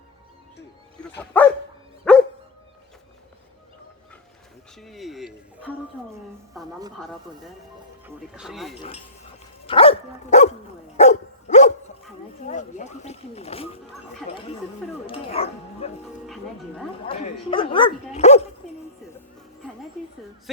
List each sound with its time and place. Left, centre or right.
1.2 s speech: centre
2.0 s dog: centre
4.8 s a woman's voice: centre
8.0 s a woman's voice: centre
9.6 s dog: left
12.5 s speech: left
15.0 s speech: left
16.2 s a woman's voice: centre
17.1 s speech: left
18.6 s a sound: centre